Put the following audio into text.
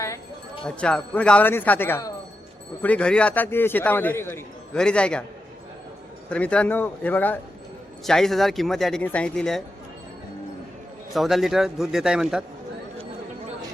अच्छा, पण गावरानीच खाते का? कुठे घरी राहतात की शेतामध्ये? घरीच आहे का? तर मित्रांनो, हे बघा, 40,000 किंमत या ठिकाणी सांगितलेली आहे. 14 लिटर दूध देत आहे म्हणतात.